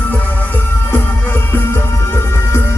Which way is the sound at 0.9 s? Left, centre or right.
Left.